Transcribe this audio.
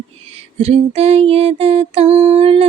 ಹೃದಯದ ತಾಳ.